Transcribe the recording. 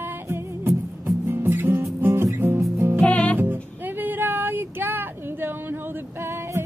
Yeah, live it all you got and don't hold it back.